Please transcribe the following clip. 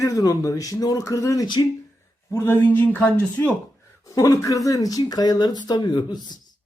Onları. Şimdi onu kırdığın için burada vincin kancası yok. Onu kırdığın için kayaları tutamıyoruz.